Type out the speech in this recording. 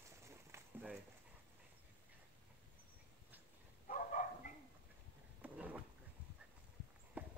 Nee.